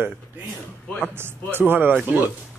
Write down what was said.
Damn. But 200 IQ. But look.